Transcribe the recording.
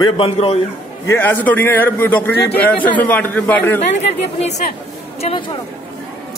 भैया बंद कराओ ये ऐसे थोड़ी ना यार, डॉक्टर की एब्सेंस में बांट रहे हैं। बंद कर दिया पुनीत सर, चलो छोड़ो।